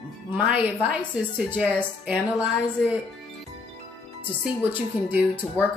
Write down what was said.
My advice is to just analyze it, to see what you can do to work